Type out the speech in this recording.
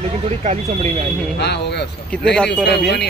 लेकिन थोड़ी काली चमड़ी में आई है। हाँ, हो गया उसका। कितने दांत पर है अभी?